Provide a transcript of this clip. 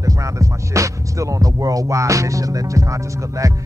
The ground is my shield. Still on the worldwide mission. Let your conscience collect.